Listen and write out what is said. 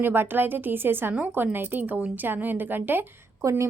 కొన్ని బట్టలు అయితే తీసేసాను, కొన్ని అయితే ఇంకా ఉంచాను. ఎందుకంటే కొన్ని.